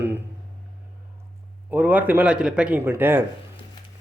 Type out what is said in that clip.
ஒரு வாரத்துக்கு மேலே ஆச்சுல பேக்கிங் பண்ணிட்டேன்.